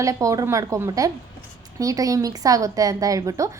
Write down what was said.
ಅಲ್ಲೇ ಪೌಡ್ರ್ ಮಾಡ್ಕೊಂಬಿಟ್ಟೆ, ನೀಟಾಗಿ ಮಿಕ್ಸ್ ಆಗುತ್ತೆ ಅಂತ ಹೇಳ್ಬಿಟ್ಟು.